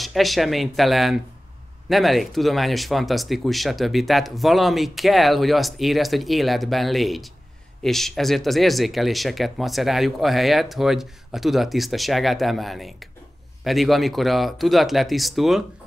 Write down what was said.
Eseménytelen, nem elég tudományos, fantasztikus, stb. Tehát valami kell, hogy azt érezd, hogy életben légy. És ezért az érzékeléseket maceráljuk ahelyett, hogy a tudat tisztaságát emelnénk. Pedig amikor a tudat letisztul,